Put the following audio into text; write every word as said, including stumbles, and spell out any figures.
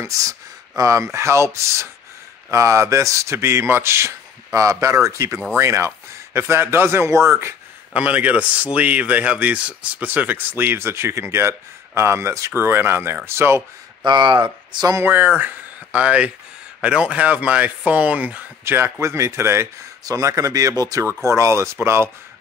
Um, helps uh, this to be much uh, better at keeping the rain out. If that doesn't work, I'm gonna get a sleeve. They have these specific sleeves that you can get um, that screw in on there. So uh, somewhere I, I don't have my phone jack with me today, so I'm not gonna be able to record all this, but I'll